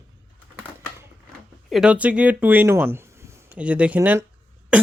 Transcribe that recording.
এটা হচ্ছে গিয়ে 2 in 1। এই যে দেখে নেন।